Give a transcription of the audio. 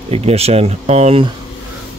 Ignition on.